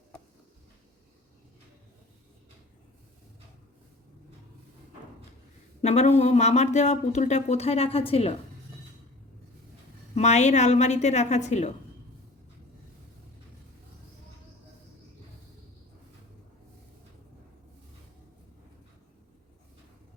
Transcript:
Number ঙ, মামার দেওয়া পুতুলটা কোথায় রাখা ছিল? মায়ের আলমারিতে রাখা ছিল।